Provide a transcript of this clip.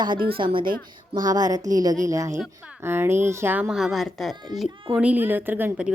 10 दिवसामध्ये महाभारत लिहिलं गेलं आहे आणि ह्या महाभारता कोणी लिहिलं तर गणपती.